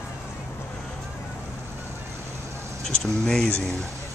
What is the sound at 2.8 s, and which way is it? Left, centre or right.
Speech, centre.